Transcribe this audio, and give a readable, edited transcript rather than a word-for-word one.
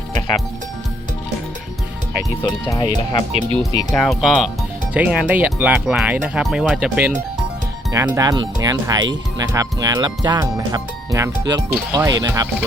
นะครับ ใครที่สนใจนะครับ MU49 ก็ใช้งานได้หลากหลายนะครับ ไม่ว่าจะเป็น งานดันงานไถนะครับ งานรับจ้างนะครับ งานเครื่องปลูกอ้อยนะครับ